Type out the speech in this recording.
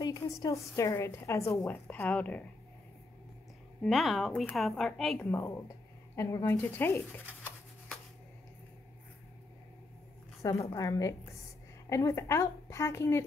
But you can still stir it as a wet powder. Now we have our egg mold, and we're going to take some of our mix, and without packing it